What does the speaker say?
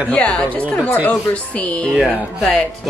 Yeah, just kind of more overseeing. Yeah. But.